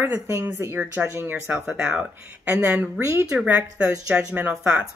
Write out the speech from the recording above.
Are the things that you're judging yourself about, and then redirect those judgmental thoughts.